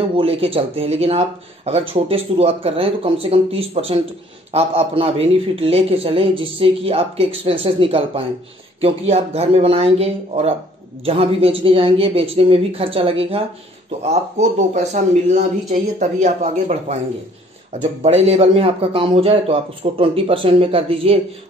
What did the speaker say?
वो लेके चलते हैं। लेकिन आप अगर छोटे शुरुआत कर रहे हैं तो कम से कम 30% आप अपना बेनिफिट लेके चलें, जिससे कि आपके एक्सपेंसेस निकल पाएँ। क्योंकि आप घर में बनाएंगे और आप जहाँ भी बेचने जाएंगे, बेचने में भी खर्चा लगेगा, तो आपको दो पैसा मिलना भी चाहिए, तभी आप आगे बढ़ पाएंगे। और जब बड़े लेवल में आपका काम हो जाए तो आप उसको 20% में कर दीजिए।